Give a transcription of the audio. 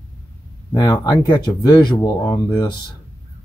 Now, I can catch a visual on this.